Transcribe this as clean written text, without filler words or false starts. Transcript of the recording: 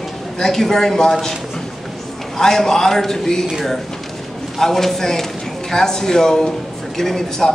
Thank you very much. I am honored to be here. I want to thank Casio for giving me this opportunity.